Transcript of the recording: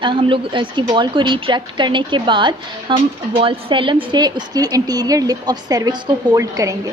हम लोग इसकी वॉल को रिट्रैक्ट करने के बाद हम वॉलसेलम से उसकी interior lip of cervix को होल्ड करेंगे।